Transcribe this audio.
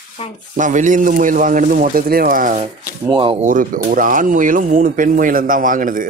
நான் வெளியேந்து முயல் வாங்கினது மொத்தத்துலேயே ஒரு ஆண் முயலும் 3 பெண் முயலும் தான் வாங்கினது.